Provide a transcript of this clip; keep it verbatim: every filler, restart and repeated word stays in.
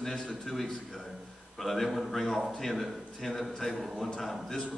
Initially two weeks ago, but I didn't want to bring off ten at, ten at the table at one time. This was.